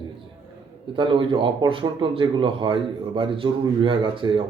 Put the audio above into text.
তাহলে ওই যে অপারেশন যেগুলো হয়, বাইরে জরুরি বিভাগ আছে।